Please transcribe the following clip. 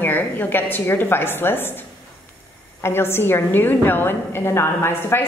Here, you'll get to your device list, and you'll see your new known and anonymized device.